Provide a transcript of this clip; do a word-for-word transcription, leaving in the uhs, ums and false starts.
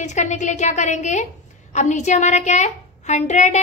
करने के लिए क्या करेंगे, अब नीचे हमारा क्या है, हंड्रेड है।